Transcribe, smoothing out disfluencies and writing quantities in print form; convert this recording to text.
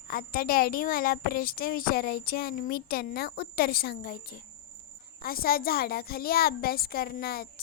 आता डॅडी मला प्रश्न विचारायचे आणि मी त्यांना उत्तर सांगायचे. असा झाडाखाली अभ्यास करणार.